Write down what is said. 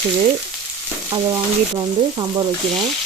அதை வாங்கிட்டு வந்து சாம்பார் வைக்கிறேன்.